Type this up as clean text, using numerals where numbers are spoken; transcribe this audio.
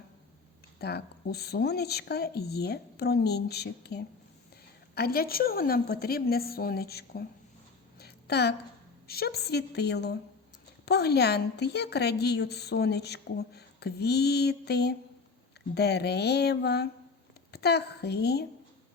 Так, у сонечка є промінчики. А для чого нам потрібне сонечко? Так, щоб світило. Погляньте, як радіють сонечку квіти, дерева, птахи.